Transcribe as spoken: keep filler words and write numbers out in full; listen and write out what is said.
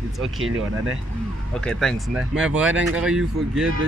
It's okay le yona ne. Okay, thanks ne. My brother, nkare you forget that.